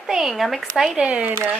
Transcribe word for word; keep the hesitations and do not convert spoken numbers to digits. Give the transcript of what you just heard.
Thing. I'm excited.